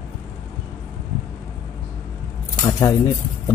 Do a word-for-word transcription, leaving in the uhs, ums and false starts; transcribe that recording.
Kaca ini.